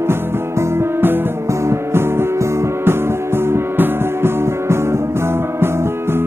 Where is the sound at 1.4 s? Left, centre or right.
Right.